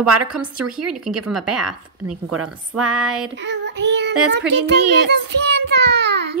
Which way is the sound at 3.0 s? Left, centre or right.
Centre.